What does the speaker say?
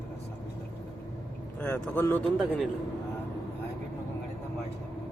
টাকা, 26 লাখ টাকা। হ্যাঁ, তখন নতুনটা কিনিল। আর হাইব্রিড নতুন গাড়ির দাম 22 লাখ টাকা।